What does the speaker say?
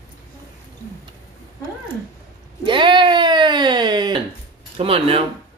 Yay! Come on now.